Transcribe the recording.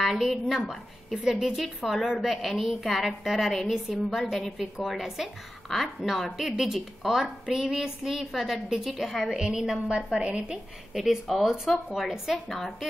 Valid number. If the digit followed by any character or any symbol, then it will be called as a naughty digit. Or previously for the digit have any number for anything, it is also called as a naughty.